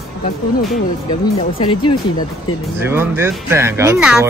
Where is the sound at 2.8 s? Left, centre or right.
Centre.